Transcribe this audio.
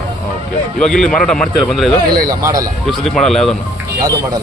Okay, ಇವಾಗ ಇಲ್ಲಿ ಮಾರಾಟ ಮಾಡ್ತೀರಾ ಬಂದರೆ ಇದು? ಇಲ್ಲ, ಮಾಡಲ್ಲ. ಇವಾಗ ಸದ್ಯಕ್ಕೆ ಮಾಡಲ್ಲ ಯಾವುದನ್ನು? ಯಾವುದು ಮಾಡಲ್ಲ.